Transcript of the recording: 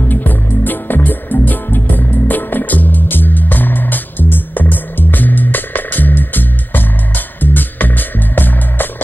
(no speech)